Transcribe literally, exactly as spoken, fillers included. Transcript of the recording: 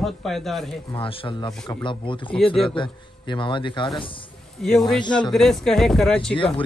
बहुत पायदार है। माशाल्लाह, कपड़ा बहुत ही खूबसूरत है। ये मामा दिखा रहे, ये ओरिजिनल ग्रेस का है, कराची का।